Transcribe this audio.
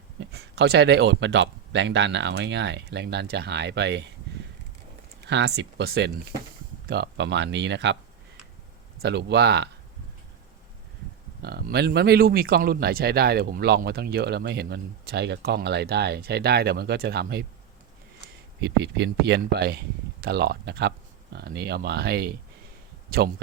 เขาใช้ไดโอดมา drop แรงดันนะเอาง่ายๆ แรงดันจะหายไป 50%ก็ประมาณนี้นะครับ สรุปว่ามันไม่รู้มีกล้องรุ่นไหนใช้ได้แต่ผมลองมาตั้งเยอะแล้วไม่เห็นมันใช้กับกล้องอะไรได้ ใช้ได้แต่มันก็จะทำให้ผิดผิดเพี้ยนเพี้ยนไปตลอดนะครับอันนี้เอามาให้ชม